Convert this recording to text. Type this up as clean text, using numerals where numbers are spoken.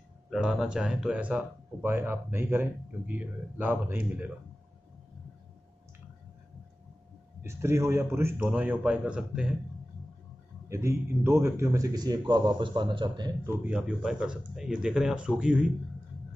लड़ाना चाहें तो ऐसा उपाय आप नहीं करें, क्योंकि लाभ नहीं मिलेगा। स्त्री हो या पुरुष, दोनों ये उपाय कर सकते हैं। यदि इन दो व्यक्तियों में से किसी एक को आप वापस पाना चाहते हैं तो भी आप ये उपाय कर सकते हैं। ये देख रहे हैं आप, सूखी हुई।